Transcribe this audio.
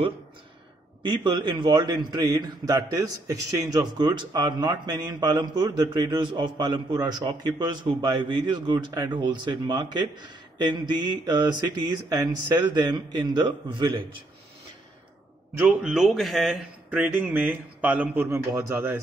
People involved in trade, that is exchange of goods, are not many in Palampur. The traders of Palampur are shopkeepers who buy various goods at wholesale market in the cities and sell them in the village. जो लोग हैं trading में पालमपुर में बहुत ज़्यादा।